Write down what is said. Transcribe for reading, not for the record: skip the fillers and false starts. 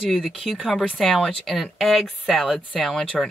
Do the cucumber sandwich and an egg salad sandwich or an